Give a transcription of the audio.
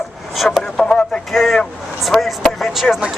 Щоб рятувати Київ, своїх співвітчизників.